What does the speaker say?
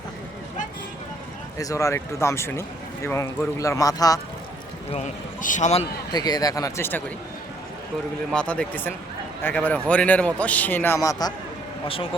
এই জোড়ার একটু দাম শুনি এবং গরুগুলার মাথা এবং সামান থেকে দেখানোর চেষ্টা করি। গরুগুলির মাথা দেখতেছেন, একেবারে হরিণের মতো সেনা মাথা, অসংখ্য।